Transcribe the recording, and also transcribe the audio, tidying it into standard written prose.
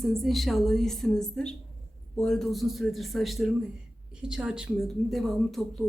İnşallah iyisinizdir. Bu arada uzun süredir saçlarımı hiç açmıyordum. Devamlı toplu.